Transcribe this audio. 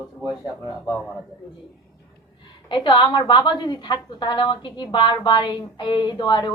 বছর বয়সে আপনার বাবা মারা যায়। জি। এই তো আমার বাবা যদি থাকতো তাহলে আমাকে কি বারবার এই এই দোয়ারে।